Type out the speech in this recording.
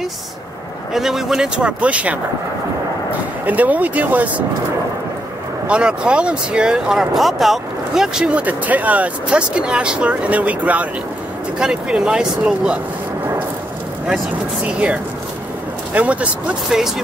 And then we went into our Bushhammer. And then what we did was, on our columns here, on our pop-out, we actually went to Tuscan ashlar and then we grouted it to kind of create a nice little look, as you can see here. And with the split face, we